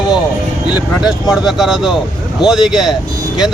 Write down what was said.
ನಾವು ಇಲ್ಲಿ ಪ್ರೊಟೆಸ್ಟ್ ಮಾಡಬೇಕಾರೋದು ಮೋದಿಗೆ, ಕೇಂದ್ರ.